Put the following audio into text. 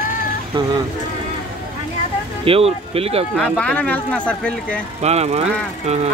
ఏ ఊరు పెళ్ళికి వెళ్తున్నా? బాణం వెళ్తున్నా సార్ పెళ్ళికి. బాణమా?